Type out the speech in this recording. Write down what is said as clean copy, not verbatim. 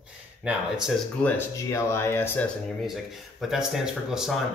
Now, it says gliss, G-L-I-S-S in your music, but that stands for glissando.